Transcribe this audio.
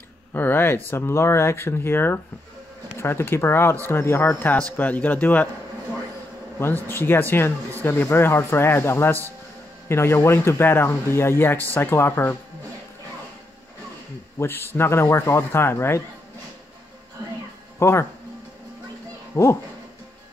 Alright, some Laura action here. Try to keep her out. It's gonna be a hard task, but you gotta do it. Once she gets in, it's gonna be very hard for Ed unless, you know, you're willing to bet on the EX Psycho Upper, which is not gonna work all the time, right? Pull her. Ooh.